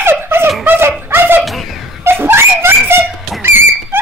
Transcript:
It's poison!